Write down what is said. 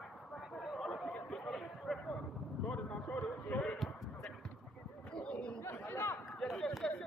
Shoulders now, shoulders, shoulders. Yes.